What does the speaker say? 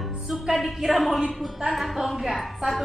Suka dikira mau liputan atau enggak? Satu.